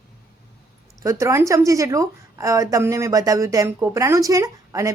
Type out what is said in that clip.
તો 3 ચમચી જેટલું તમને મેં બતાવ્યું તેમ કોપરાનું છીણ અને